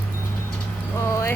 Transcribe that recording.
โอ้ย